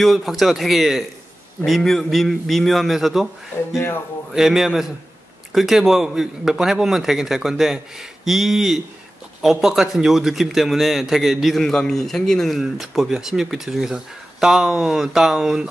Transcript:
이 박자가 되게 미묘하면서도 애매하고 애매하면서 그렇게 뭐 몇 번 해보면 되긴 될 건데 이 엇박 같은 요 느낌 때문에 되게 리듬감이 생기는 주법이야. 16비트 중에서 down down.